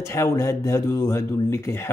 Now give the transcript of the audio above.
تحاول هادو اللي كيحاولوا.